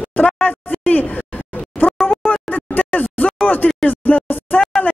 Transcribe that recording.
Адміністрації проводити зустріч з населенням.